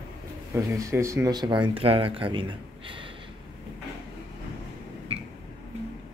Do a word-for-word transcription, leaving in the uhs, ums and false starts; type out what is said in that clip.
Entonces no se va a entrar a la cabina.